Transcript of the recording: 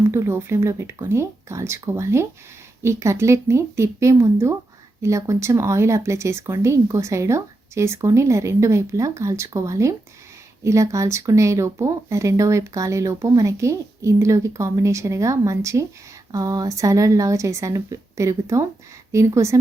To లో ఫ్లేమ్లో పెట్టుకొని కాల్చుకోవాలి. ఈ కట్లెట్ని తిప్పే ముందు ఇలా కొంచెం ఆయిల్ అప్లై చేసుకోండి. ఇంకో సైడు చేసుకొని ఇలా రెండు వైపులా కాల్చుకోవాలి. ఇలా కాల్చుకునే లోపు, రెండో వైపు కాలేలోపు మనకి ఇందులోకి కాంబినేషన్గా మంచి సలాడ్ లాగా చేశాను పెరుగుతో. దీనికోసం.